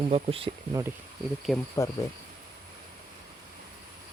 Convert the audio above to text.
ತುಂಬ ಖುಷಿ. ನೋಡಿ, ಇದು ಕೆಂಪರ್ವೆ.